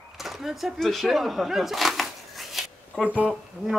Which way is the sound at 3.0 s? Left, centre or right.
Right.